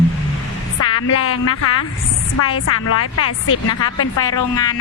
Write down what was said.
3 แรงนะคะ ไฟ 380 นะคะ เป็นไฟโรงงาน